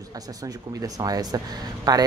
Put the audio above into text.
As seções de comida são essa. Parece